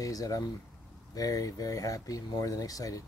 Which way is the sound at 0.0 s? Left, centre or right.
Left.